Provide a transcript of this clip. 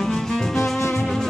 (no speech)